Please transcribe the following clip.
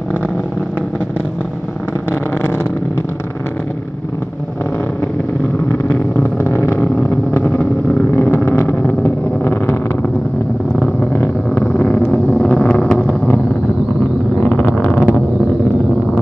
(no speech)